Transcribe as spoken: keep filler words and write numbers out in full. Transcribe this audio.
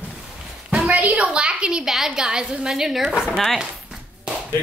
I'm ready to whack any bad guys with my new Nerf sword. Nice.